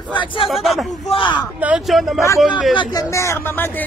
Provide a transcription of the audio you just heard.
Naotio na mabondeli.